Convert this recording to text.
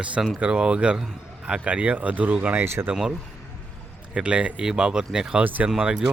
દર્શન કરવા વગર આ કાર્ય અધૂરું ગણાય છે તમારું, એટલે એ બાબતને ખાસ ધ્યાનમાં રાખજો.